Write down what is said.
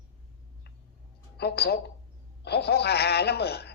66 66 55 นำ